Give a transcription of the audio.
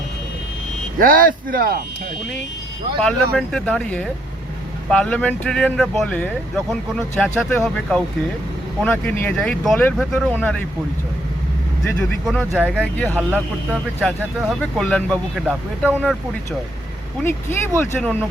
জয় শ্রীরাম। উনি পার্লামেন্টে দাঁড়িয়ে, পার্লামেন্টারিয়ানরা বলে যখন কোনো চেঁচাতে হবে কাউকে, ওনাকে নিয়ে যায়। এই দলের ভেতরে ওনার এই পরিচয় যে যদি কোনো জায়গায় গিয়ে হাল্লা করতে হবে, চেঁচাতে হবে, কল্যাণবাবুকে ডাকো, এটা ওনার পরিচয়। উনি কি বলছেন অন্য